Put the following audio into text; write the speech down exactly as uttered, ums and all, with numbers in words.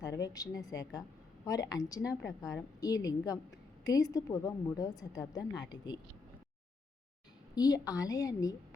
సర్వేక్షణ శాఖ వారి అంచనా ప్రకారం ఈ లింగం క్రీస్తు పూర్వం మూడవ శతాబ్దం నాటిది. ఈ ఆలయాన్ని.